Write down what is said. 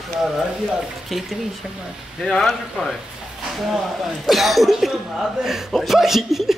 Caralho, viado. Fiquei triste agora. Reage, pai. Tá apaixonado, é? Ô, pai.